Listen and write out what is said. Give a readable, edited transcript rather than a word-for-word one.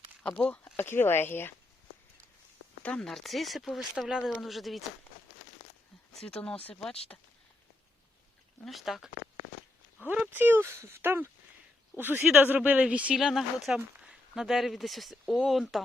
Або аквілегія. Там нарциси повиставляли, вон уже, дивіться, цвітоноси, бачите? Ось так. Горобці там у сусіда зробили весілля на дереві десь ось он там.